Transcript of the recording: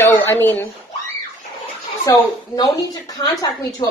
So, I mean, so no need to contact me to